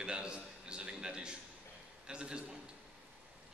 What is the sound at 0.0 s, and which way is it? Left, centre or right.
A man's voice, centre.